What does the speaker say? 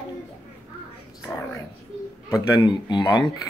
All right. But then mom